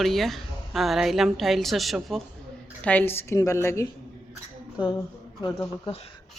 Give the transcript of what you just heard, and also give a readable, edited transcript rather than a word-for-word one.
করিয়া আর আইলাম টাইলসের শপও, টাইলস কিনবার লাগি। তো দেখো।